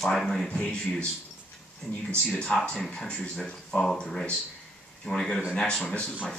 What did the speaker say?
5 million page views, and you can see the top 10 countries that followed the race. If you want to go to the next one, this was my